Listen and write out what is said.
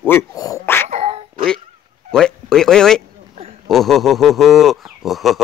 Ui, ui, ui, ui, ui, ui. Oh, ho, ho, ho, ho. Oh, ho.